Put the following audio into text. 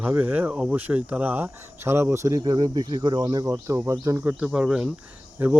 ভাবে অবশ্যই তারা সারা বছরই পেঁপে বিক্রি করে অনেক অর্থ উপার্জন করতে পারবেন। এবং।